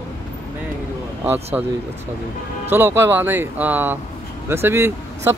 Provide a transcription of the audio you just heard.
मैं हीरो। अच्छा जी, अच्छा जी, चलो कोई बात नहीं। वैसे भी सब।